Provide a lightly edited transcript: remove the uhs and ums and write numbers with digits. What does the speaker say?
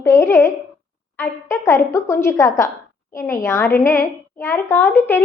பேர் அட்டை கருப்பு குஞ்சு காக்கா. என்னை யாருன்னு யாருக்காவது